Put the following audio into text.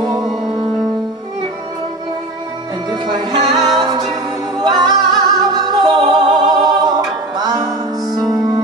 And if I have to, I will fall my soul.